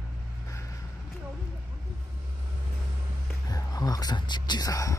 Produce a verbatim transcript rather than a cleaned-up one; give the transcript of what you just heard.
황악산 직지사.